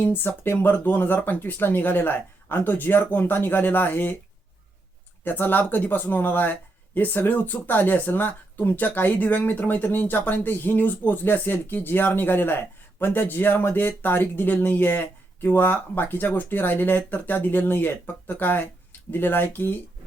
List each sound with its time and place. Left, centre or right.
0.0 s speech: left
5.2 s speech: left